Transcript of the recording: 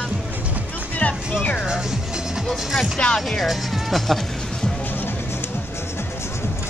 Feels good up here. A little stretched out here.